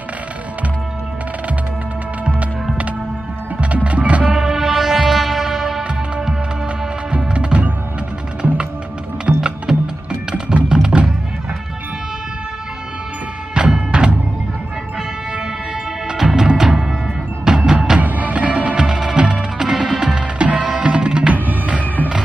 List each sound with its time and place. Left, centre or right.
3.6 s music: right
4.3 s music: centre
7.1 s music: right
9.3 s music: right
13.6 s music: right
16.2 s music: centre
18.0 s music: right
18.8 s music: centre
21.3 s music: right